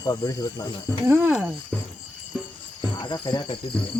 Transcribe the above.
ಬಿಡಿಸ್ಬೇಕು ನಾನು. ಆಗ ಕರಿಯಾಕತ್ತಿದ್ವಿ.